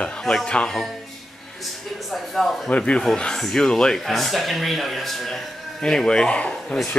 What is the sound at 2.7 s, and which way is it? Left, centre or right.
Speech, left.